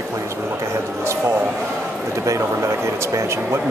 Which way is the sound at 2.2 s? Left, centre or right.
Right.